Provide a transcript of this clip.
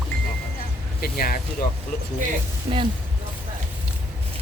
เป็นหญ้าคือดอกรถสูง แม่น